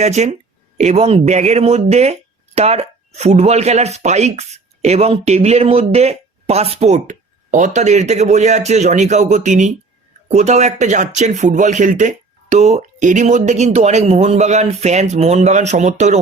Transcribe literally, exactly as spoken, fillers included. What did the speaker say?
আছেন এবং ব্যাগের মধ্যে তার ফুটবল খেলার স্পাইকস এবং টেবিলের মধ্যে পাসপোর্ট। অর্থাৎ এর থেকে বোঝা যাচ্ছে জনি কাউকো তিনি কোথাও একটা যাচ্ছেন ফুটবল খেলতে। তো এরই মধ্যে কিন্তু অনেক মোহনবাগান ফ্যান্স, মোহনবাগান সমর্থকরা।